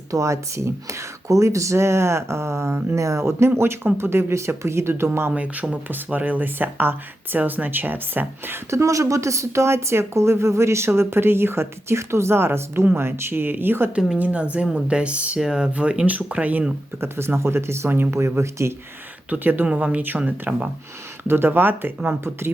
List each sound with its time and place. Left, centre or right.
0.1 s a woman's voice: right
5.3 s a woman's voice: centre; by 13.9 s right
14.2 s speech: centre
17.0 s a woman's voice: right
19.3 s speech: right
21.2 s a woman's voice: right